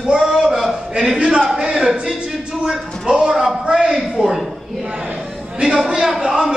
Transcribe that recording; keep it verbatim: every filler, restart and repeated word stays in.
World, uh, and if you're not paying attention to it, Lord, I'm praying for you. Because we have to understand.